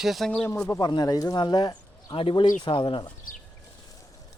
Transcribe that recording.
വിശേഷങ്ങൾ നമ്മളിപ്പോൾ പറഞ്ഞുതരാം. ഇത് നല്ല അടിപൊളി സാധനമാണ്.